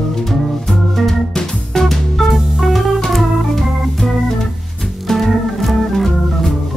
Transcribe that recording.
(no speech)